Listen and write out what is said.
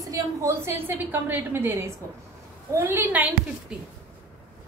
इसलिए हम होलसेल से भी कम रेट में दे रहे हैं इसको, ओनली 950।